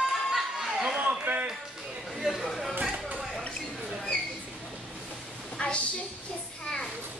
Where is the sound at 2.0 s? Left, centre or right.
Centre.